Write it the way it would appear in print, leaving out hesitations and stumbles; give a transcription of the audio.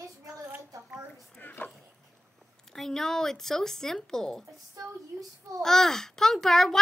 Just really like the harvest mechanic. I know, it's so simple. It's so useful. Ugh, Punkpire, why?